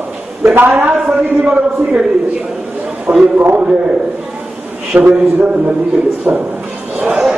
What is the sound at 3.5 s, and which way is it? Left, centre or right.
Speech, right.